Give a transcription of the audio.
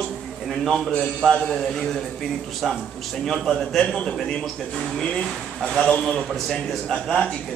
En el nombre del Padre, del Hijo y del Espíritu Santo. Señor Padre Eterno, te pedimos que tú ilumines a cada uno de los presentes acá y que